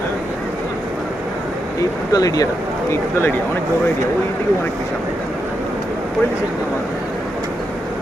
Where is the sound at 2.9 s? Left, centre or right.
Left.